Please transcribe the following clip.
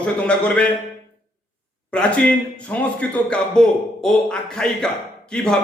তোমরা করবে। প্রাচীন সংস্কৃত কাব্য ও আখ্যায়িকা কিভাবে।